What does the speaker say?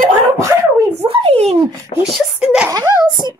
Why are we running? He's just in the house.